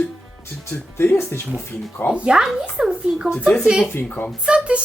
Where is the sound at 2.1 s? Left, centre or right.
Right.